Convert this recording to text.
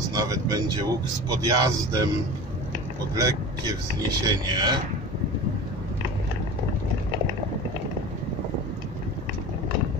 Nawet będzie łuk z podjazdem pod lekkie wzniesienie.